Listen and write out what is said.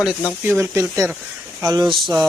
Palit ng fuel filter. Halos